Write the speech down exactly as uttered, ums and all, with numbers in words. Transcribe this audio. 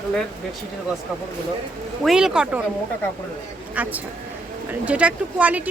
বেডশিটের গস কাপড়গুলো। Will cotton. মোটা কাপড়ের। আচ্ছা, মানে যেটা একটু কোয়ালিটি।